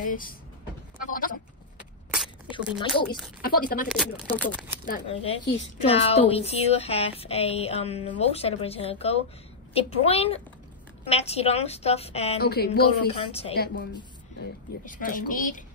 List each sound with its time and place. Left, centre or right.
0.0 s speech: left
1.0 s bleat: left
2.8 s speech: centre
3.4 s a woman's voice: left
4.4 s speech: centre
4.8 s a woman's voice: left
12.4 s speech: left
13.1 s a woman's voice: left
14.9 s a woman's voice: left